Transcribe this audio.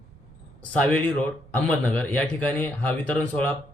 Savedi road, Ahmednagar या ठिकाणी हा वितरण सोहळा.